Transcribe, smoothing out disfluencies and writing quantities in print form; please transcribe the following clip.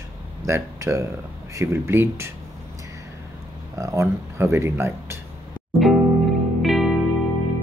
that she will bleed on her wedding night.